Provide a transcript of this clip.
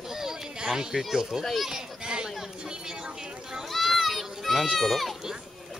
パンケーキ競争。何時から？